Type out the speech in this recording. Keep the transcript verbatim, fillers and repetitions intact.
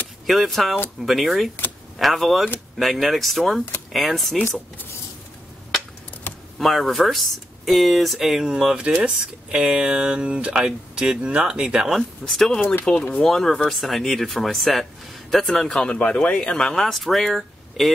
Helioptile, Buneary, Avalugg, Magnetic Storm, and Sneasel. My reverse is a Love Disc, and I did not need that one. I still have only pulled one reverse that I needed for my set. That's an uncommon, by the way, and my last rare